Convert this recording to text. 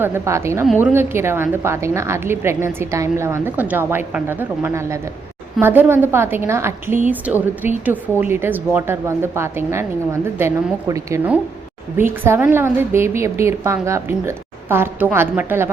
வந்து பார்த்திங்கன்னா முருங்கைக்கீரை வந்து பார்த்திங்கன்னா அர்லி ப்ரெக்னென்சி டைமில் வந்து கொஞ்சம் அவாய்ட் பண்ணுறது ரொம்ப நல்லது. மதர் வந்து பார்த்திங்கன்னா அட்லீஸ்ட் ஒரு 3 to 4 litres water வந்து பார்த்திங்கன்னா நீங்கள் வந்து தினமும் குடிக்கணும். வீக் 7ல் வந்து பேபி எப்படி இருப்பாங்க அப்படின்றது பார்த்தோம். அது மட்டும் இல்லாமல்.